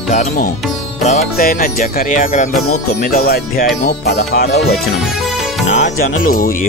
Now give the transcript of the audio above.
వాగ్దానము ప్రవక్త అయిన జెకర్యా గ్రంథము 9వ అధ్యాయము 16వ వచనము. నా జనులు.